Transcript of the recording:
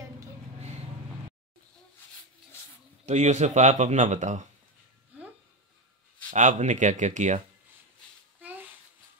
तो यूसुफ, आप अपना बताओ, आपने क्या क्या किया?